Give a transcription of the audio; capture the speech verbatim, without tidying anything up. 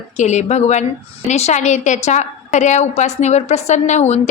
केले. भगवान गणेशाने त्याच्या खऱ्या उपासनेवर प्रसन्न होऊन.